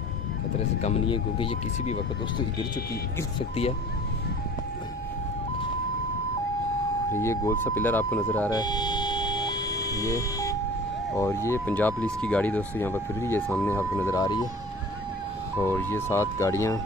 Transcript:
ख़तरे से कम नहीं है, क्योंकि ये किसी भी वक्त दोस्तों गिर सकती है। ये गोल सा पिलर आपको नज़र आ रहा है ये, और ये पंजाब पुलिस की गाड़ी दोस्तों यहाँ पर फिर भी ये सामने आपको नज़र आ रही है। और ये सात गाड़ियाँ।